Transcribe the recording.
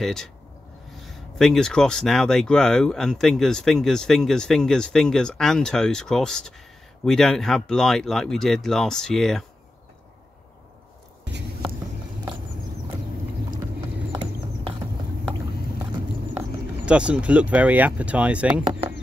Fingers crossed now they grow, and fingers, fingers, fingers, fingers, fingers and toes crossed we don't have blight like we did last year. Doesn't look very appetizing.